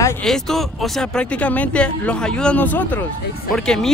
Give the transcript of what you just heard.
Esto, o sea, prácticamente los ayuda a nosotros. Exacto. Porque